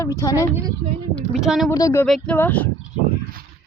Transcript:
Bir tane burada göbekli var.